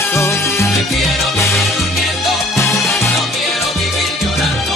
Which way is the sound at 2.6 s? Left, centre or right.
Left.